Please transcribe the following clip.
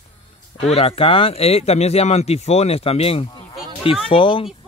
Huracán, también se llaman tifones también. Tifón.